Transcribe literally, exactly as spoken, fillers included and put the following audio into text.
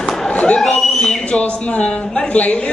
అదే బాబు నేను చూస్తున్నా ఫ్లైట్.